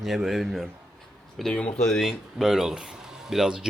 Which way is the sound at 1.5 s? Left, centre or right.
Centre.